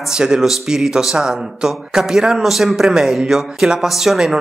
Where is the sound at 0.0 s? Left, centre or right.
Centre.